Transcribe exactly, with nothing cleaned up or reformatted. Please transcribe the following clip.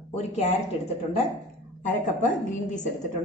ഒരു ക്യാരറ്റ് എടുത്തിട്ടുണ്ട്, അര cup green peas എടുത്തിട്ടുണ്ട്.